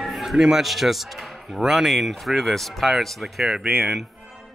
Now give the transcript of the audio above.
Pretty much just running through this Pirates of the Caribbean.